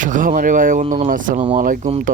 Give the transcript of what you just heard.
খামারে ভাই বন্ধুগণ, আসসালামু আলাইকুম। তো।